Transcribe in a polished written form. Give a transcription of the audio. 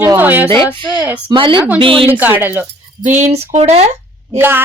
బాగుంది. మళ్ళీ బీన్స్ కూడా.